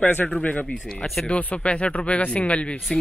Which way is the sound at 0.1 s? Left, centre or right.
Left.